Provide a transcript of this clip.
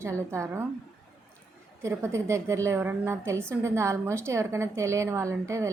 చల్లుతారు. తిరుపతికి దగ్గరలో ఎవరన్నా తెలిసి ఉంటుంది ఆల్మోస్ట్, ఎవరికైనా తెలియని వాళ్ళు ఉంటే.